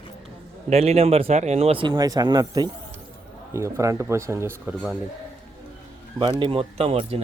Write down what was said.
Delhi number sir, NOC invoice అన్నీ వస్తాయి. ఇక ఫ్రంట్ పొజిషన్ చూసుకోరు బండి. బండి మొత్తం ఒరిజినల్.